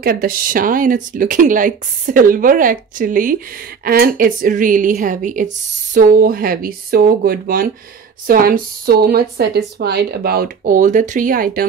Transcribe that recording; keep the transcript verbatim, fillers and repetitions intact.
At the shine, it's looking like silver actually, and it's really heavy. It's so heavy, so good one. So I'm so much satisfied about all the three items.